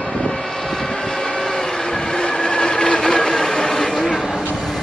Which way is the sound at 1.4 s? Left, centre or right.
Left.